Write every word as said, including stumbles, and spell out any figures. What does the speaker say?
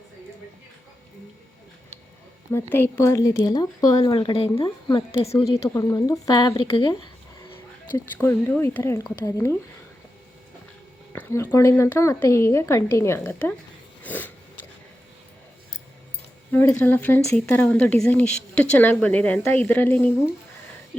ಮತ್ತು ಈ ಪರ್ಲ್ ಇದೆಯಲ್ಲ, ಪರ್ಲ್ ಒಳಗಡೆಯಿಂದ ಮತ್ತೆ ಸೂಜಿ ತೊಗೊಂಡು ಬಂದು ಫ್ಯಾಬ್ರಿಕ್ಗೆ ಚುಚ್ಕೊಂಡು ಈ ಥರ ಎಳ್ಕೊತಾ ಇದ್ದೀನಿ. ಎಳ್ಕೊಂಡಿದ ನಂತರ ಮತ್ತೆ ಹೀಗೆ ಕಂಟಿನ್ಯೂ ಆಗುತ್ತೆ. ನೋಡಿದ್ರಲ್ಲ ಫ್ರೆಂಡ್ಸ್, ಈ ಥರ ಒಂದು ಡಿಸೈನ್ ಎಷ್ಟು ಚೆನ್ನಾಗಿ ಬಂದಿದೆ ಅಂತ. ಇದರಲ್ಲಿ ನೀವು.